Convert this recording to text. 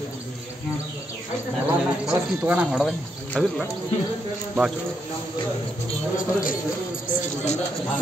ಕಳಿಸ್ತೀನಿ ತಗೋಣ ಹೊಡೆದ. ಅದಿಲ್ಲ. ಭಾಳ ಚಲೋ.